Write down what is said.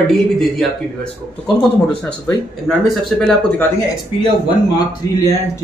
Deal भी दे दी आपके viewers को। तो कौन कौन से मॉडल्स हैं असद भाई? इमरान भाई सबसे पहले आपको दिखा देंगे Xperia 1 Mark 3 ले आए।